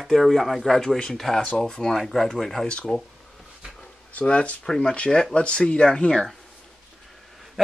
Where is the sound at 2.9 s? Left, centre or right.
Centre.